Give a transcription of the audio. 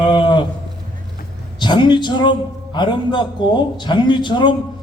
장미처럼 아름답고 장미처럼